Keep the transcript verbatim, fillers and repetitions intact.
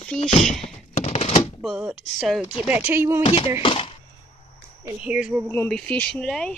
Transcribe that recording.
Fish. But so get back to you when we get there. And here's where we're gonna be fishing today.